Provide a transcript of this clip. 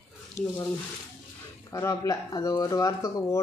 இங்கே பாருங்கள், கருவேப்பிலை அது ஒரு வாரத்துக்கு.